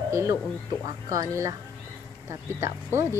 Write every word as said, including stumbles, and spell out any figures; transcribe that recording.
elok untuk akar ni lah. Tapi tak apa, dia.